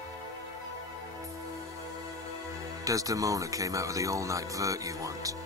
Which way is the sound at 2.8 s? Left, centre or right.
Right.